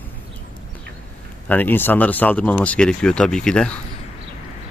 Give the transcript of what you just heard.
Yani insanlara saldırmaması gerekiyor tabii ki de.